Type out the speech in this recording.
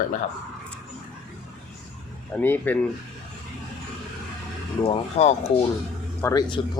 นะครับ อันนี้เป็น หลวงพ่อคูณปริสุทธโธ